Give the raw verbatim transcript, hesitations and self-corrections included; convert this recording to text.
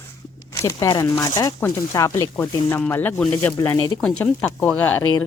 చెప్పారనమాట. కొంచెం చేపలు ఎక్కువ తినడం వల్ల గుండె జబ్బులు అనేది కొంచెం తక్కువగా రేర్.